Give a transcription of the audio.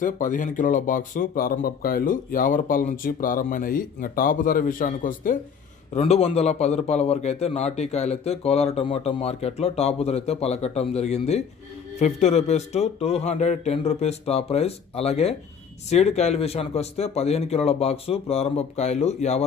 15 కిలోల బాక్సు ప్రారంభ కాయలు 50 రూపాయల నుంచి ప్రారంభమైనాయి. ఇంకా టాప్ ధర విషయానికి వస్తే 210 రూపాయల వరకు అయితే నాటి కాయలు అయితే కోలార్ టమోటా మార్కెట్లో టాప్ ధర అయితే పలకటం జరిగింది. 50 rupees to 210 rupees top price. అలాగే సీడ్ కాయల విషయానికి వస్తే 15 కిలోల బాక్సు ప్రారంభ కాయలు 50.